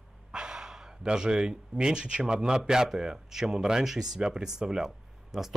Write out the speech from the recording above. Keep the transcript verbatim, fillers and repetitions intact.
Даже меньше, чем одна пятая, чем он раньше из себя представлял. Настолько